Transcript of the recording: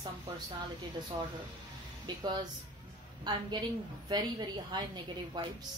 Some personality disorder, because I'm getting very, very high negative vibes.